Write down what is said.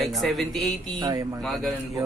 Like 70, 80, Ah, yung mga ganun po.